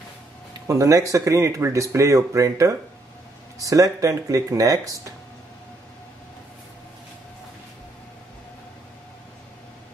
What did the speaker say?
On the next screen it will display your printer. Select and click next.